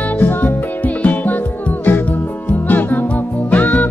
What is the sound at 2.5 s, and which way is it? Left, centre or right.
Music, left.